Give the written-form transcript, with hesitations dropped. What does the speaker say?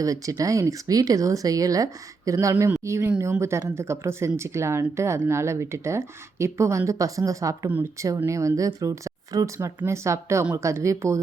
வச்சுட்டேன். எனக்கு ஸ்வீட் எதுவும் செய்யலை, இருந்தாலுமே ஈவினிங் நோன்பு திறந்ததுக்கப்புறம் செஞ்சுக்கலான்ட்டு அதனால விட்டுட்டேன். இப்போ வந்து பசங்க சாப்பிட்டு முடித்த உடனே வந்து ஃப்ரூட்ஸ் மட்டுமே சாப்பிட்டு அவங்களுக்கு அதுவே போதும்.